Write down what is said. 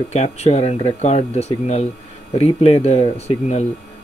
To capture and record the signal, replay the signal.